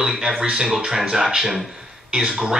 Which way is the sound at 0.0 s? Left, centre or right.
Centre.